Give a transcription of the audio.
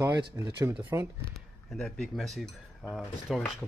Sides and the trim at the front, and that big massive storage.